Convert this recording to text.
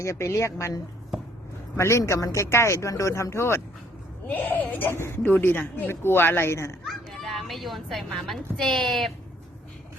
อย่าไปเรียกมัน มาเล่นกับมันใกล้ๆโดนทำโทษ ดูดินะมันกลัวอะไรน่ะ เดี๋ยวดาไม่โยนใส่หมามันเจ็บ